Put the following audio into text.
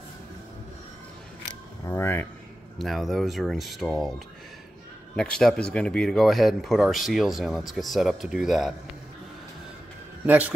All right, now those are installed. Next step is going to be to go ahead and put our seals in. Let's get set up to do that. Next,